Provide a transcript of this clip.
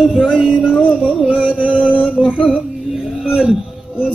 وشفيعنا ومولانا محمد.